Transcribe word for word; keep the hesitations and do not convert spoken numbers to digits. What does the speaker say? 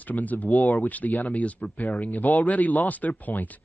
Instruments of war which the enemy is preparing have already lost their point.